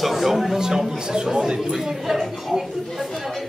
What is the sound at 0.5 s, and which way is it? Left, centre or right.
Speech, right.